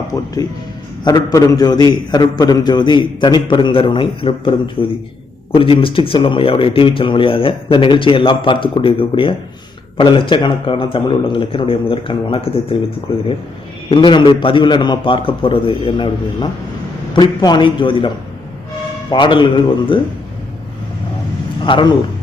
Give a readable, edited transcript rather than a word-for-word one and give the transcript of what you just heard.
போற்றி. அருட்பெரும் ஜோதி, அருட்பெரும் ஜோதி, தனிப்பெருங்கருணை அருட்பெரும் ஜோதி. குருஜி மிஸ்டிக் செல்வம் ஐயாவுடைய டிவி சேனல் வழியாக இந்த நிகழ்ச்சியெல்லாம் பார்த்து கொண்டிருக்கக்கூடிய பல லட்சக்கணக்கான தமிழ் உள்ளங்களுக்கு என்னுடைய முதற்கண் வணக்கத்தை தெரிவித்துக் கொள்கிறேன். இன்று நம்முடைய பதிவில் நம்ம பார்க்க போகிறது என்ன அப்படின்னா, புலிப்பாணி ஜோதிடம் பாடல்கள் 600.